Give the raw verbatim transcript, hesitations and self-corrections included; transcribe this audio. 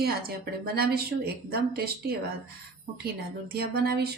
આજે આપણે બનાવીશું એકદમ ટેસ્ટી એવા મુઠ્ઠીના દૂધિયા બનાવીશું.